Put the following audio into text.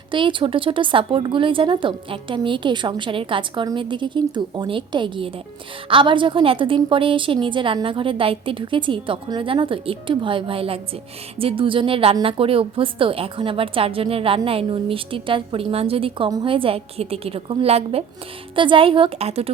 তো এই ছোট ছোট সাপোর্টগুলোই জানো তো একটা মেয়েকে সংসারের কাজকর্মের দিকে কিন্তু অনেকটা এগিয়ে দেয়। আবার যখন এতদিন পরে এসে নিজের রান্নাঘরের দায়িত্বে ঢুকেছি, তখনও জানো তো একটু ভয় ভয় লাগছে যে দুজনের রান্না করে অভ্যস্ত, এখন আবার চারজনের রান্নায় নুন মিষ্টিটার পরিমাণ যদি কম হয়ে যায় খেতে কীরকম লাগবে। তো যাই হোক, এতটুকু।